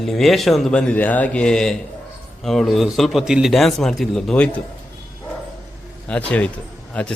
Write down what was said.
ಅಲ್ಲಿ ವೇಷ ಒಂದು ಬಂದಿದೆ, ಹಾಗೆ ಅವಳು ಸ್ವಲ್ಪ ಹೊತ್ತು ಇಲ್ಲಿ ಡ್ಯಾನ್ಸ್ ಮಾಡ್ತಿದ್ಲು, ಅದು ಹೋಯ್ತು, ಆಚೆ ಹೋಯ್ತು, ಆಚೆ.